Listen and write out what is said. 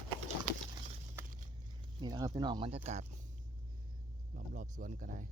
นี่นะครับพี่น้องบรรยากาศ รอบๆสวนก็ได้